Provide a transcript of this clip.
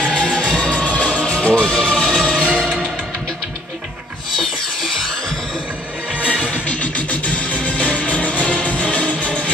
Gorgeous.